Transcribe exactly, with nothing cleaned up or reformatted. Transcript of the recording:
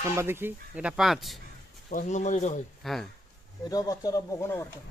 Number দেখি, এটা পাঁচ। পাঁচ নম্বর এটা ভাই। হ্যাঁ। এটাও বাচ্চাটা বকনা বাচ্চা।